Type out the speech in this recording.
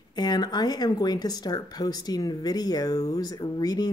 And I am going to start posting videos reading.